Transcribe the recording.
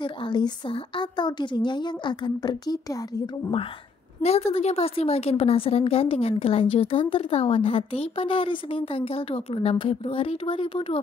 Alisa atau dirinya yang akan pergi dari rumah? Nah, tentunya pasti makin penasaran kan dengan kelanjutan Tertawan Hati pada hari Senin tanggal 26 Februari 2024.